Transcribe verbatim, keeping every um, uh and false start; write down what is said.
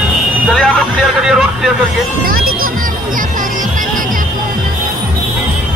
चलिए आप लोग क्लियर करिए, रोड क्लियर करिए। दादी को मालूम जा पा रही है, पर ना जा।